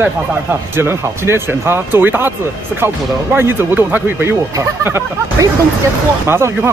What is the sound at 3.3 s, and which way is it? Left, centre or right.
Speech, centre.